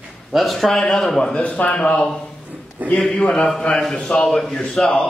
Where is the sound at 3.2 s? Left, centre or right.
Left; by 4.5 s centre.